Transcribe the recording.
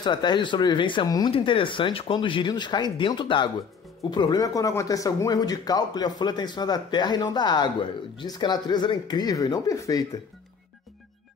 Estratégia de sobrevivência muito interessante quando os girinos caem dentro d'água. O problema é quando acontece algum erro de cálculo e a folha está em cima da terra e não da água. Eu disse que a natureza era incrível e não perfeita.